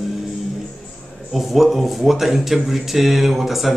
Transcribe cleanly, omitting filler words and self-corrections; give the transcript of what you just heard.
of water integrity, water service.